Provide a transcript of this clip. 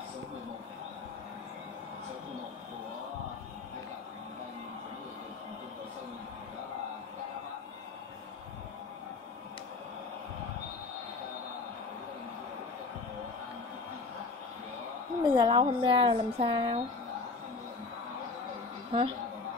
Số 11 của Ai Cập đang chuẩn bị được tung vào sân, đó là Karaba. Bây giờ lau không ra là làm sao? Hả?